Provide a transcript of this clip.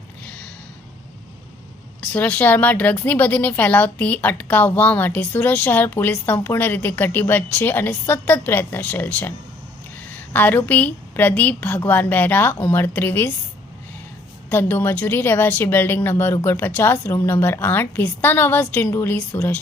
સુરત શહેરમાં ડ્રગ્સની બદીને ફેલાવતી અટકાવવા માટે સુરત શહેર પોલીસ સંપૂર્ણ રીતે કટિબદ્ધ છે અને સતત પ્રયત્નશીલ છે. આરોપી પ્રદીપ ભગવાન બહેરા, ઉંમર 23, ધંધો મજૂરી, રહેવાસી building number 49, room number 8, Bhestan આવાસ, ડિંડોલી, સુરત.